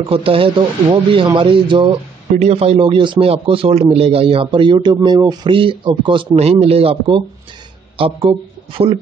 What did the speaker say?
होता है तो वो भी हमारी जो PDF file होगी उसमें आपको सोल्ड मिलेगा। यहाँ पर यूट्यूब में वो free of cost नहीं मिलेगा आपको, आपको फुल।